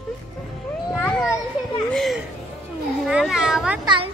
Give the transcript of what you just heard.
ನಾನು.